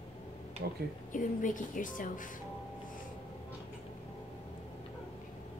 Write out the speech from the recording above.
Okay. You can make it yourself.